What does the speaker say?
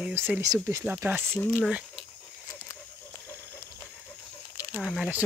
Se ele subisse lá pra cima. Ah, mas era.